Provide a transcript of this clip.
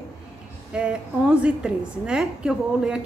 11 e 13, né? Que eu vou ler aqui.